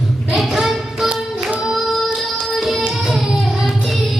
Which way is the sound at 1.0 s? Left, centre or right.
Right.